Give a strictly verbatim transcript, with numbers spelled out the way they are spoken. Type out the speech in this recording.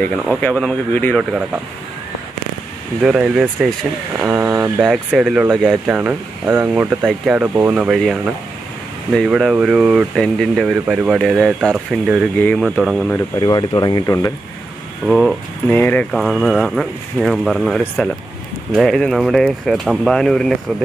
Okay, അപ്പോൾ നമുക്ക് വീഡിയോയിലോട്ട് കിടക്കാം. ഇത് railway station back സൈഡിലുള്ള ഗേറ്റാണ്. അതങ്ങോട്ട് തൈക്കാട് പോകുന്ന വഴിയാണ്. ഇവിടെ ഒരു ടെൻറ്റിന്റെ ഒരു പരിപാടി, അതായത് ടർഫിന്റെ ഒരു ഗെയിം തുടങ്ങുന്ന ഒരു പരിപാടി തുടങ്ങിയിട്ടുണ്ട്. അപ്പോൾ നേരെ കാണുന്നതാണ് ഞാൻ പറഞ്ഞ ഒരു സ്ഥലം. അതായത് നമ്മുടെ തമ്പാനൂരിന്റെ ഹൃദയ.